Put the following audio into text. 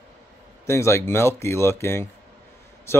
Things like milky looking. So